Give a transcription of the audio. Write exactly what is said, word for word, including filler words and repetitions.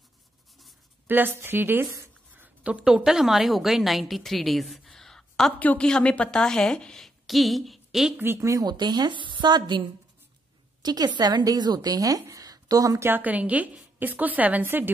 plus three days, तो total हमारे हो गए ninety three days. अब क्योंकि हमें पता है कि एक वीक में होते हैं सात दिन, ठीक है, सेवन डेज होते हैं, तो हम क्या करेंगे, इसको सेवन से।